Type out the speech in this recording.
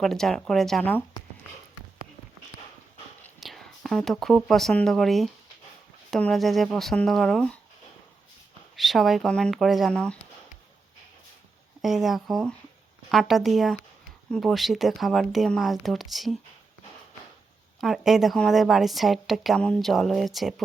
করে জানাও। আমি তো খুব পছন্দ করি, তোমরা যে যে পছন্দ করো সবাই কমেন্ট করে জানাও। এই দেখো আটা দিয়া বড়শিতে খাবার দিয়ে মাছ ধরছি। আর এই দেখো আমাদের বাড়ির সাইডটা কেমন জল হয়েছে।